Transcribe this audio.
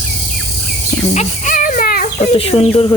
কত সুন্দর।